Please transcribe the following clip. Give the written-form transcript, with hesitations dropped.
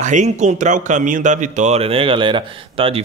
Reencontrar o caminho da vitória, né, galera? Tá.